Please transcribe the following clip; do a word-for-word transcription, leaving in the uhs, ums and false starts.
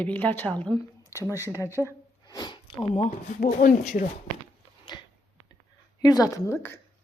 Bir ilaç aldım. Çamaşır ilacı. Omo. Bu on üç euro. yüz atımlık.